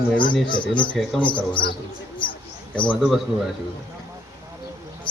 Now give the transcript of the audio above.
મેળવીને સતીનું ઠેકાણું કરવાનું હતું. એમાં અધવસનું રાખ્યું હતું.